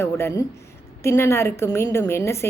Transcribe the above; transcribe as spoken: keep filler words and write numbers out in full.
உடன் திண்ணனாருக்கு மீண்டும் என்ன.